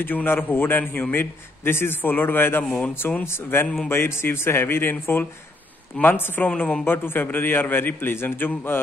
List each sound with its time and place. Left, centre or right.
0.0 s a man's voice: left